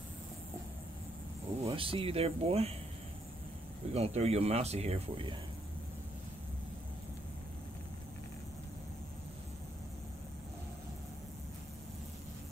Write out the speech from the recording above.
Oh, I see you there, boy. We're gonna throw your mousy hair for you.